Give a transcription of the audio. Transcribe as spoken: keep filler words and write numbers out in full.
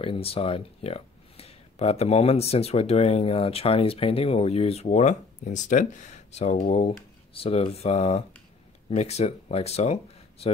Inside here. But at the moment, since we're doing uh, Chinese painting, we'll use water instead. So we'll sort of uh, mix it like so. So.